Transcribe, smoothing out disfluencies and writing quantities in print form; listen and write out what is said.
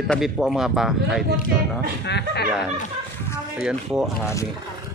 Tabi po ang mga bahay dito, no? Ayan. So yan po ang aming.